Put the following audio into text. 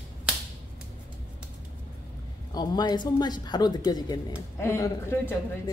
엄마의 손맛이 바로 느껴지겠네요. 네, 그렇죠, 그렇죠.